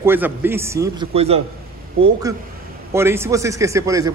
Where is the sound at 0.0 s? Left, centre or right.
Centre.